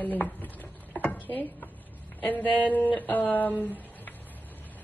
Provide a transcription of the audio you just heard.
Okay, and then.